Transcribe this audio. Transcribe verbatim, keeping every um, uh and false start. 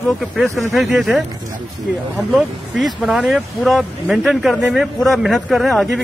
लोग press conference दिए थे कि हम लोग पीस बनाने में, पूरा मेंटेन करने में पूरा मेहनत कर रहे हैं, आगे भी।